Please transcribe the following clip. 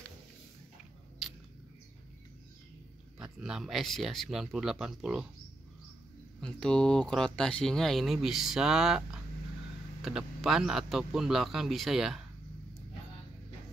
46S ya, 9080. Untuk rotasinya ini bisa ke depan ataupun belakang bisa ya.